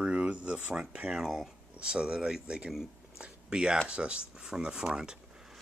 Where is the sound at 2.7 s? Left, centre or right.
Centre.